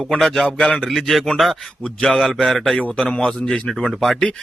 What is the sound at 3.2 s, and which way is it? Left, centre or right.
Speech, centre.